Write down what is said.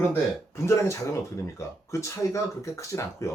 그런데 분자량이 작으면 어떻게 됩니까? 그 차이가 그렇게 크진 않고요.